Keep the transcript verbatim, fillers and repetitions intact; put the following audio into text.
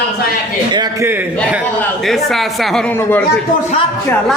একে এ চা চা আমার অনুভব। এত সাত।